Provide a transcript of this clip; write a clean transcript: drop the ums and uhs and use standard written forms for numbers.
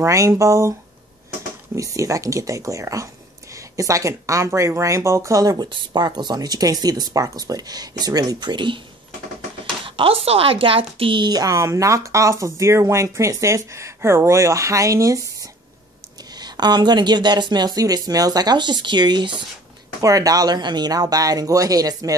Rainbow. Let me see if I can get that glare off. It's like an ombre rainbow color with sparkles on it. You can't see the sparkles, but it's really pretty. Also, I got the knockoff of Vera Wang Princess, Her Royal Highness. I'm going to give that a smell, see what it smells like. I was just curious. For $1, I mean, I'll buy it and go ahead and smell.